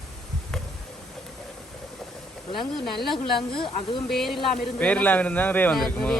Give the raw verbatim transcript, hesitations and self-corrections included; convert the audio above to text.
கிழங்கு நல்ல கிழங்கு, அதுவும் பேர் இல்லாம இருந்து பேர் இல்லாம இருந்தா நிறைய வந்திருக்கும்.